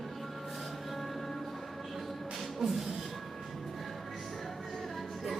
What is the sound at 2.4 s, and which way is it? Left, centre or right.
Music, centre.